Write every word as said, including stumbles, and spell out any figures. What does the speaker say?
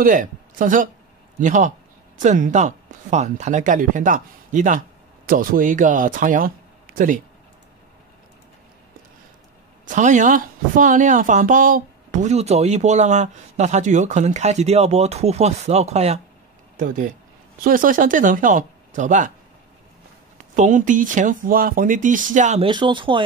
不对？上车，你好，震荡反弹的概率偏大，一旦走出一个长阳，这里长阳放量反包，不就走一波了吗？那它就有可能开启第二波突破十二块呀，对不对？所以说像这种票怎么办？逢低潜伏啊，逢低低吸啊，没说错呀。